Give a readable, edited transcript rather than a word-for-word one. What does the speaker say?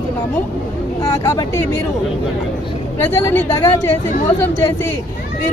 కాబట్టి మీరు ప్రజలని దగా చేసి మోసం చేసి మీరు.